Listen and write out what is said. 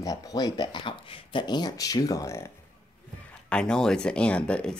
That plate, the ant chewed on it. I know it's an ant, but it's